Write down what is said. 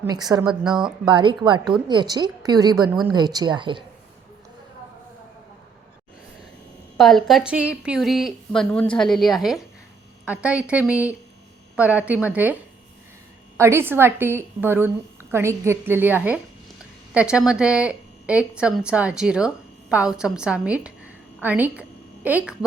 मिक्सरमधनं बारीक वाटून याची प्युरी बनवून घ्यायची आहे. पालकाची प्युरी बनवून झालेली आहे. आता इथे मी परातीमध्ये 2.5 वाटी भरून कणिक घेतलेली आहे. त्याच्यामध्ये 1 चमचा जिरं, पाव चमचा मीठ आणि 1